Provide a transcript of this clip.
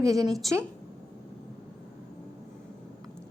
ভেজে নিচ্ছি।